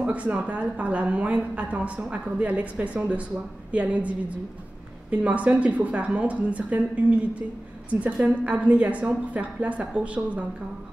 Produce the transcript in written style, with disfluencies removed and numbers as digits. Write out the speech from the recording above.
Occidentale par la moindre attention accordée à l'expression de soi et à l'individu. Il mentionne qu'il faut faire montre d'une certaine humilité, d'une certaine abnégation pour faire place à autre chose dans le corps.